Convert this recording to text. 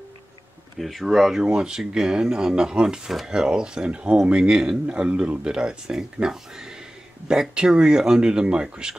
It's Roger once again on the hunt for health and homing in a little bit, I think. Now, bacteria under the microscope.